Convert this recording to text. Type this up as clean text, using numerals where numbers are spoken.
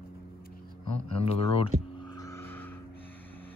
Oh, end of the road.